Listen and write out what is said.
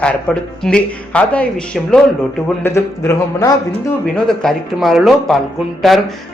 ఏర్పడుతుంది. ఆదాయ విషయంలో లోటు ఉండదు. గృహమున విందు వినోద కార్యక్రమాలలో పాల్గొంటారు.